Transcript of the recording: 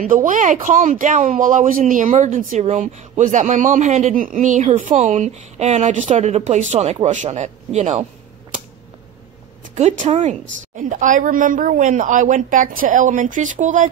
And the way I calmed down while I was in the emergency room was that my mom handed me her phone, and I just started to play Sonic Rush on it, you know. It's good times. And I remember when I went back to elementary school that